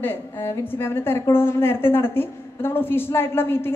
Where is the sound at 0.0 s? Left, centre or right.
Left.